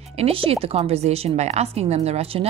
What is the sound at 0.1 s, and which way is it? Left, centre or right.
A woman's voice, right.